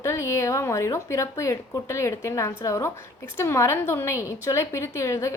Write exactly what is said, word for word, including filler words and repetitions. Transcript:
ஏவாக மாறிடும். பிறப்பு எ- கூட்டல் எடுத்தேன்னு ஆன்சராக வரும். நெக்ஸ்ட்டு மறந்துன்னை இச்சொல்லை பிரித்து எழுத.